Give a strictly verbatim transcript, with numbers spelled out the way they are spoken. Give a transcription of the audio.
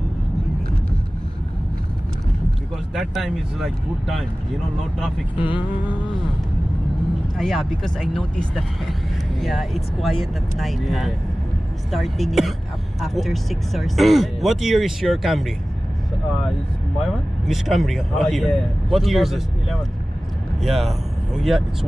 Because that time is like good time, you know, no traffic. Mm. Ah, yeah, because I noticed that, yeah, it's quiet at night, huh? Yeah. Starting like up after six or seven. What year is your Camry? So, uh, is my one? This Camry, what year? Ah, yeah. What year is this? twenty eleven. Yeah. Oh yeah, it's